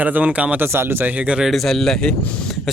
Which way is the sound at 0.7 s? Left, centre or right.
Right.